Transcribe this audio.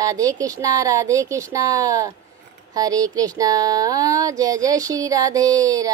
Radhe Krishna Radhe Krishna, Hare Krishna, Jai Jai Shri Radhe.